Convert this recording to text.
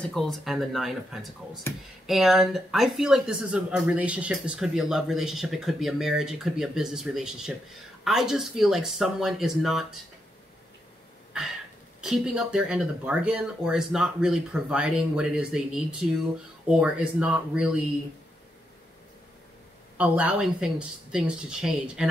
Pentacles and the Nine of Pentacles. And I feel like this is a relationship. This could be a love relationship. It could be a marriage. It could be a business relationship. I just feel like someone is not keeping up their end of the bargain, or is not really providing what it is they need to, or is not really allowing things to change. And